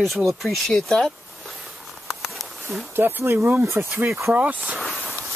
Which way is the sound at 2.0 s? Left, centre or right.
Centre.